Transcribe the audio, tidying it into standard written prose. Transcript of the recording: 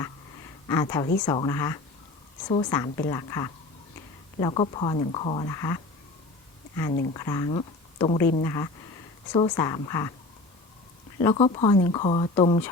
แถวที่2นะคะ โซ่3เป็นหลักค่ะ แล้วก็พอ1คอนะคะ1ครั้งตรงริมนะคะ โซ่3ค่ะ แล้วก็พอ1คอตรง